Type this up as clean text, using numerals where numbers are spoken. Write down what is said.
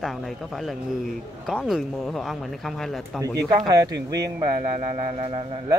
Tàu này có phải là người có người mua Hội An mình hay không, hay là toàn bộ du khách? Chỉ có hai thuyền viên mà là.